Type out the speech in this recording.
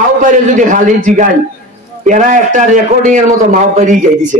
মাহবুব যদি খালি জিগাই, এরা একটা রেকর্ডিং এর মতো মাহবুব গাই দিছে।